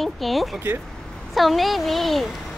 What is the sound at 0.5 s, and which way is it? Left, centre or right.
Speech, right.